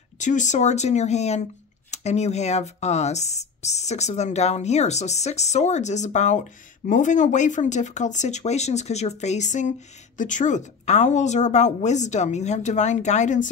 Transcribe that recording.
Two swords in your hand, and you have six of them down here. So six swords is about moving away from difficult situations because you're facing the truth. Owls are about wisdom. You have divine guidance.